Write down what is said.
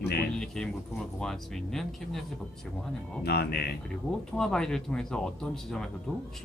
본인이 개인 물품을 보관할 수 있는 캐비넷을 제공하는 거. 아, 네. 그리고 통합 아이디를 통해서 어떤 지점에서도.